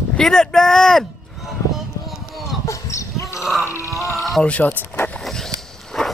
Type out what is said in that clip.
Hit it, man! All shots.